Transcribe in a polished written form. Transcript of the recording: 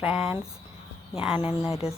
friends, ഞാനിന്നൊരു